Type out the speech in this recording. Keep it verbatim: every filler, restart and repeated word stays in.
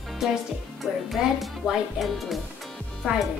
Thursday, wear red, white, and blue. Friday,